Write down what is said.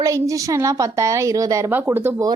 இன்ஜெக்ஷன்லாம் 10,000 20,000 ரூபாய் கொடுத்து போர்.